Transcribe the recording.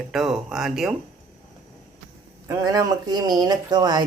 കേട്ടോ ആദ്യം. അങ്ങനെ നമുക്ക് ഈ മീനൊക്കെ വാരി.